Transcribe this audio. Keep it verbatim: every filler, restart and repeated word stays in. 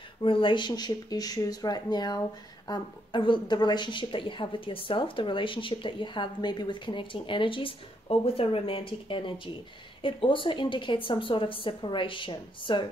relationship issues right now, um, a re- the relationship that you have with yourself, the relationship that you have maybe with connecting energies or with a romantic energy. It also indicates some sort of separation. So